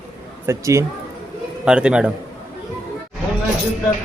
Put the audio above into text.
Sachin, Bharti madam.